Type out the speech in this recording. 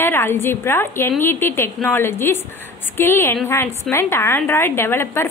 Algebra, NET Technologies, skill enhancement, Android developer.